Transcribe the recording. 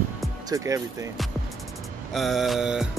Took everything.